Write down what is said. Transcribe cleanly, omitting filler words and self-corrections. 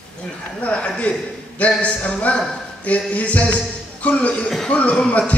In another hadith, there is a man, he says, كل أمتي.